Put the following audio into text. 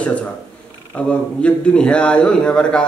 छ। अब एक दिन यहाँ आयो, यहाँबाट।